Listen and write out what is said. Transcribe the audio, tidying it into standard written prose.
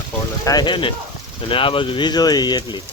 ઓલો થાય છે ને, અને આ બાજુ વીજળી એટલી.